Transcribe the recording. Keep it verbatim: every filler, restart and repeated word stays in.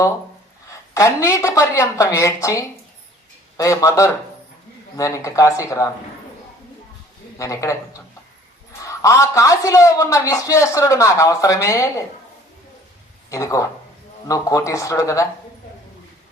కన్నీటి పర్యంతం ఏడ్చి, ఏ మధుర్, నేను ఇంకా కాశీకి రాను, నేను ఇక్కడే కూర్చుంటా. ఆ కాశీలో ఉన్న విశ్వేశ్వరుడు నాకు అవసరమే లేదు. ఇదిగో నువ్వు కోటీశ్వరుడు కదా.